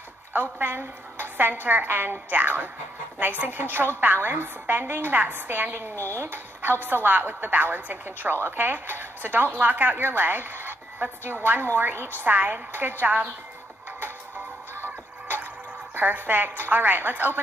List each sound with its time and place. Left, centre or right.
0.3 s a woman's voice: right
12.2 s a woman's voice: right
13.0 s speech: right
14.8 s music: right
15.9 s a woman's voice: right